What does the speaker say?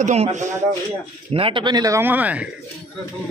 तुम नेट पे नहीं लगाऊंगा मैं।